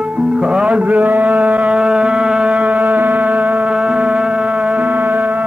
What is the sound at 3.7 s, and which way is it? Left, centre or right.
Music, right.